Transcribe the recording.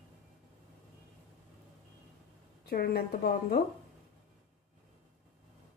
చూడండి ఎంత బాగుందో.